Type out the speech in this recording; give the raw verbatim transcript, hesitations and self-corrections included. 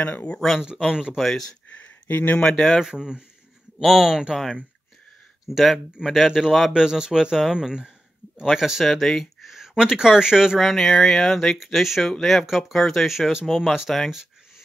That runs owns the place. He knew my dad from long time. Dad, my dad did a lot of business with him, and like I said, they went to car shows around the area. They they show they have a couple cars they show, some old Mustangs.